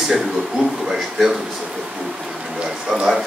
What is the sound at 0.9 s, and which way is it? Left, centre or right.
Speech, centre.